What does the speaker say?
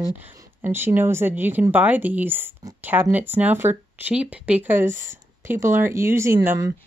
And she knows that you can buy these cabinets now for cheap because people aren't using them.